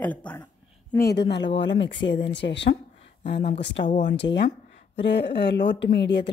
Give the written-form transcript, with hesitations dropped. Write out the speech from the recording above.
എളുപ്പമാണ്. ഇനി ഇത് നല്ലപോലെ മിക്സ് ചെയ്തതിന് ശേഷം നമുക്ക് സ്റ്റൗ ഓൺ ചെയ്യാം. ഒരു ലോ ടു മീഡിയത്തിൽ.